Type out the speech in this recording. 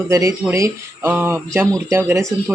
वगैरे थोडे ज्या मूर्त्या वगैरे असेल.